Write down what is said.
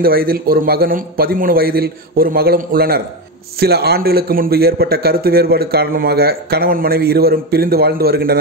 வயதில் ஒரு மகனும் 13 வயதில் ஒரு மகளும் உள்ளனர். சில ஆண்டுகளுக்கு முன்பு ஏற்பட்ட கருத்து வேறுபாடு காரணமாக கணவன் மனைவி இருவரும் பிரிந்து வாழ்ந்து வருகின்றனர்.